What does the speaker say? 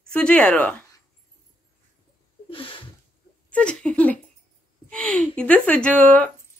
ಸುಜು ಯಾರು? ಸುಜು ಎಲ್ಲಿ? ಇದು ಸುಜು.